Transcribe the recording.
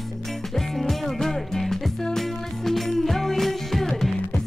Listen real good. Listen, listen, you know you should.